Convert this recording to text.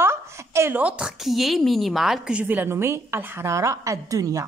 Et l'autre qui est minimale, que je vais la nommer الحرارة الدنيا.